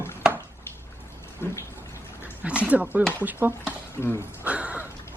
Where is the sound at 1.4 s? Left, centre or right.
Left.